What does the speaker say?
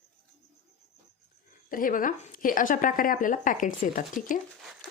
तर हे बघा, हे अशा प्रकारे आपल्याला पॅकेट्स येतात, ठीक आहे.